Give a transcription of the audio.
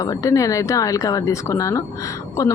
కాబట్టి నేనైతే oil cover తీసుకున్నాను. కొంత.